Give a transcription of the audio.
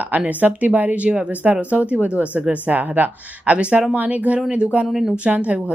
અને સપ્તીબારી જેવા વિસ્તારો સૌથી વધુ અસરગ્રસ્ત થયા હતા. આ વિસ્તારોમાં અનેક ઘરો અને દુકાનોને નુકસાન થયું હતું.